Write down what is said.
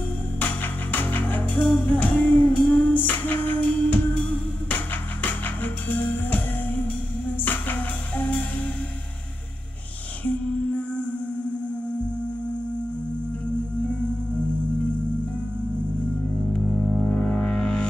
I thought I must know. I thought I must you know.